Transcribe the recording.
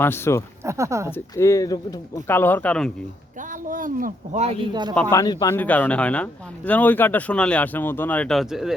500। আচ্ছা, একটু কালো হওয়ার কারণ কি? কালো হয় কি কারণে? পানির কারণে হয় না? যেন ওই কাঠটা সোনালি আঁশের মতন, আর এটা হচ্ছে।